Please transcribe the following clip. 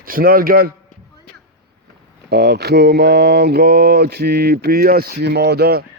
Çınar gel. Akuma go Piyashimoda.